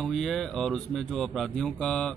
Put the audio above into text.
हुई है और उसमें जो अपराधियों का